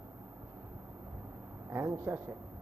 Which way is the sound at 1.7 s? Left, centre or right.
Right.